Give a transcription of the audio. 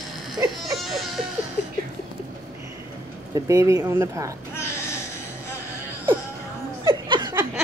The baby on the pot.